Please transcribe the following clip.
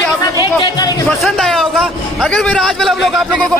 आप लोगों को पसंद आया होगा। अगर मेरा आज वाला व्लॉग आप लोगों को।